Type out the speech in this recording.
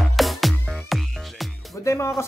Good day mga.